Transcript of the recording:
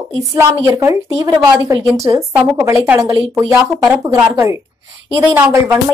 இஸ்லாமியர்கள் தீவிரவாதிகள் என்று சமூக வலைதளங்களில் பொய்யாக பரப்புகிறார்கள். இதை நாங்கள் வன்மையாக